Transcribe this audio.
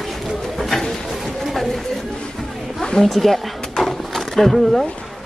We need to get the rouleau.